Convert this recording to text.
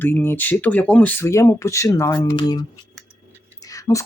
Чи то в якомусь своєму починанні. Ну,